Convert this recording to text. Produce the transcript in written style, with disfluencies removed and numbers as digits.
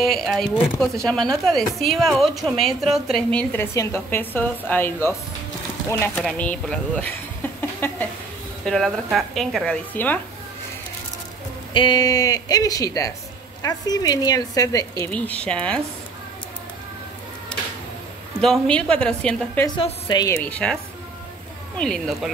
Ahí busco, se llama nota adhesiva, 8 metros, 3.300 pesos. Hay dos. Una es para mí, por las dudas. Pero la otra está encargadísima. Hebillitas. Así venía el set de hebillas. 2.400 pesos, 6 hebillas. Muy lindo color.